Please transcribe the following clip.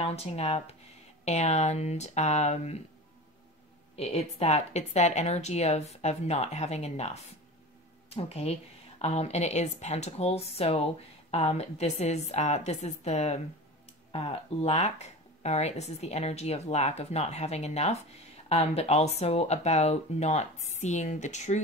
Mounting up, and it's that energy of not having enough. Okay. And it is Pentacles. So this is the lack. All right. This is the energy of lack, of not having enough, but also about not seeing the truth.